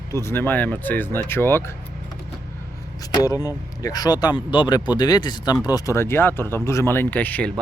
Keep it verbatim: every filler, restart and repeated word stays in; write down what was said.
Тут знімаємо цей значок в сторону. Якщо там добре подивитися, там просто радіатор, там дуже маленька щель.